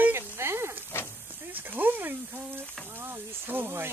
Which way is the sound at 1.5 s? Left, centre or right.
Right.